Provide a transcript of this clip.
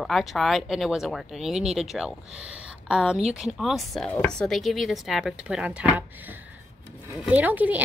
I tried and it wasn't working. You need a drill. You can also, so they give you this fabric to put on top. They don't give you